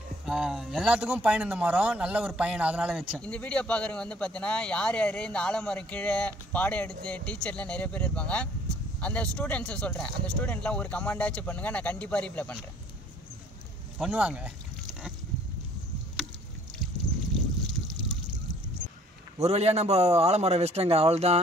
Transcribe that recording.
எல்லாத்துக்கும் பயன் இந்த மரம், நல்ல ஒரு பயன், அதனால வச்சேன். இந்த வீடியோ பார்க்குறவங்க வந்து பார்த்தீங்கன்னா யார் யார் இந்த ஆலமரம் கீழே பாடம் எடுத்து டீச்சர்லாம் நிறைய பேர் இருப்பாங்க. அந்த ஸ்டூடெண்ட்ஸை சொல்கிறேன், அந்த ஸ்டூடெண்ட்லாம் ஒரு கமாண்டாச்சும் பண்ணுங்கள், நான் கண்டிப்பாக ரீப்ளை பண்ணுறேன். பண்ணுவாங்க. ஒரு வழியாக நம்ம ஆலமரம் வச்சிட்டோங்க, அவ்வளோதான்.